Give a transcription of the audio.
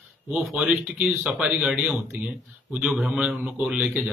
वो फॉरेस्ट की सफारी गाड़ियां होती हैं, वो जो भ्रमण उनको लेके जाते।